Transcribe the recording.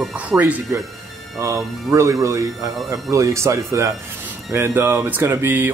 Look crazy good. Really, really, I'm really excited for that. And it's going to be